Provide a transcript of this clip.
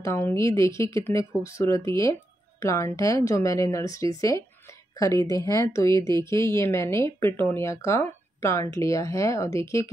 बताऊंगी। देखिए कितने खूबसूरत ये प्लांट हैं जो मैंने नर्सरी से ख़रीदे हैं। तो ये देखिए, ये मैंने पिटोनिया का प्लांट लिया है और देखिए